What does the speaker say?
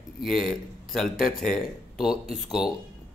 ये चलते थे तो इसको।